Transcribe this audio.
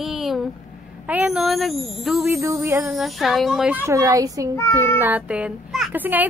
Ayan o, nag-dewy-dewy ano na siya, yung moisturizing cream natin. Kasi nga,